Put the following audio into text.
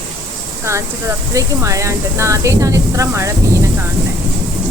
കാണിച്ചത്. അത്രയ്ക്ക് മഴയുണ്ട്. ഇന്ന് ആദ്യമായിട്ടാണ് ഇത്ര മഴ പെയ്യുന്ന കാണുന്നത്.